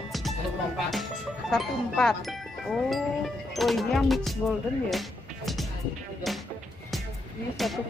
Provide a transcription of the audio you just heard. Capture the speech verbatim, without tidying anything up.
Satu empat. Oh, oh ini yang mix golden ya. Ini satu.